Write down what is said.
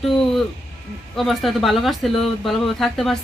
একটু অবস্থা তো ভালো কাটছিল, ভালোভাবে থাকতে পারছে।